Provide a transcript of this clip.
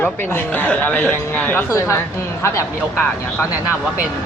ว่าเป็นยังไงอะไรยังไง ก็คือถ้า ใช่ไหม ถ้าแบบมีโอกาสเนี่ยก็แนะนำว่าเป็น